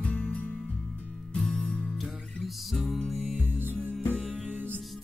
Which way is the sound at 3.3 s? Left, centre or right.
Right.